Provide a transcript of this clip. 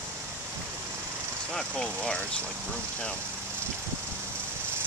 It's not cold water, it's like room temp.